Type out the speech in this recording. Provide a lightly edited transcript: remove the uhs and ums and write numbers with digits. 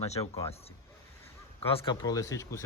Наче в казці. Казка про лисичку.